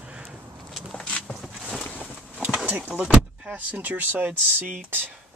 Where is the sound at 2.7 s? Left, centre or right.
Right.